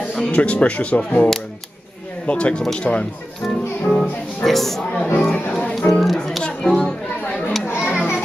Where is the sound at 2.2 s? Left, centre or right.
Left.